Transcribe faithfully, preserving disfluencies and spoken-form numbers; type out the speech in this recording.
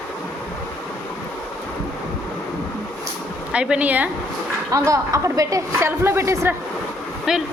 అయిపోయినాయా? అంగో అక్కడ పెట్టే, షెల్ఫ్లో పెట్టేసిరా వెళ్ళు.